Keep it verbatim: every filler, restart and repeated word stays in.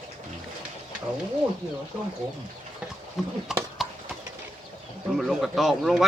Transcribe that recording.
เอาเกี่ยวส้มผม มันลงกระตอกมันลงไว้